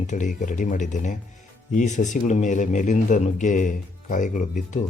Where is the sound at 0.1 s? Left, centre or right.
Left.